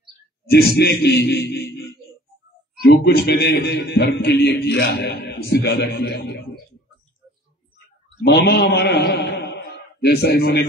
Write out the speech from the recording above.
जिसने की जो कुछ मैंने धर्म के लिए किया है उससे ज्यादा किया। मामा हमारा, जैसा इन्होंने।